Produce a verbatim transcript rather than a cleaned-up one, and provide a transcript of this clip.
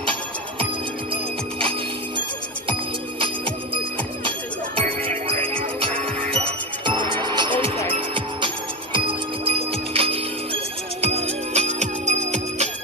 Oh, sorry.